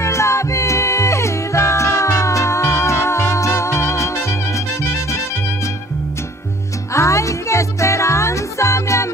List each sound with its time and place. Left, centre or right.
0.0 s music: left
6.9 s music: left